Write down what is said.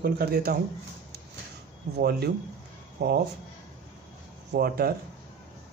कर देता हूँ volume of water.